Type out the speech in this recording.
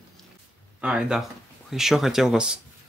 А, и да, еще хотел вас